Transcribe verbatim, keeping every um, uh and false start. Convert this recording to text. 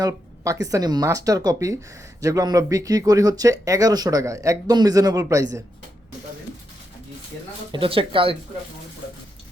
Pakistani master copy, যেগুলো আমরা বিক্রি করি হচ্ছে এগারোশো টাকায়, একদম রিজনেবল প্রাইসে। এটা হচ্ছে।